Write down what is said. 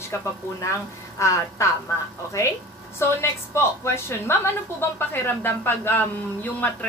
Ka pa po ng tama. Okay? So, next po, question. Ma'am, ano po bang pakiramdam pag yung matres